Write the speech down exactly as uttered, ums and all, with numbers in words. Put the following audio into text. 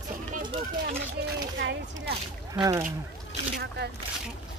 হ্যাঁ। ঢাকার।